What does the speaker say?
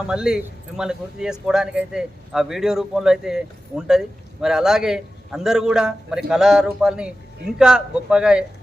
మళ్ళీ మిమ్మల్ని గుర్తు చేసుకోవడానికి అయితే ఆ వీడియో రూపంలో అయితే ఉంటుంది. మరి అలాగే అందరూ కూడా మరి కళారూపాల్ని ఇంకా గొప్పగా.